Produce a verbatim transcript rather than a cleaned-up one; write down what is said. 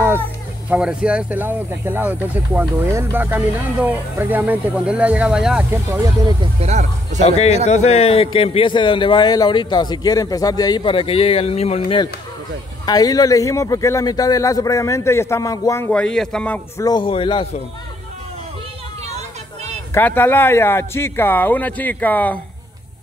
Favorecida de este lado que aquel lado. Entonces cuando él va caminando, prácticamente cuando él le ha llegado allá, aquel todavía tiene que esperar. O sea, ok, entonces que empiece de donde va él ahorita, si quiere empezar de ahí para que llegue al mismo nivel. Okay. Ahí lo elegimos porque es la mitad del lazo prácticamente y está más guango ahí, está más flojo el lazo. Catalaya, chica, una chica.